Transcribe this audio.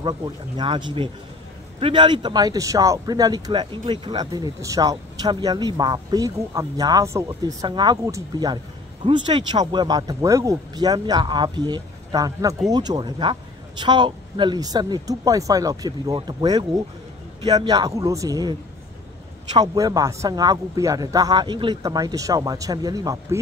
Record တွေအများကြီးပဲ။ Premier League သမိုင်းတစ်လျှောက် Premier League Club အင်္ဂလိပ် Club အသင်းတွေတစ်လျှောက် Champions League မှာပေးဂိုးအများဆုံးအသင်း15ဂိုးထိပေးရတယ်။ Group Stage 6ပွဲမှာတပွဲကိုပျမ်းမျှအားဖြင့်ဒါ2ဂိုးကျော်တယ်ဗျာ။6 2လီ12 2.5လောက်ဖြစ်ပြီးတော့တပွဲကိုပျမ်းမျှအခုလို့ဆိုရင်6ပွဲမှာ15ဂိုးပေးရတယ်။ဒါဟာအင်္ဂလိပ်သမိုင်းတစ်လျှောက်မှာ Champions League မှာပေး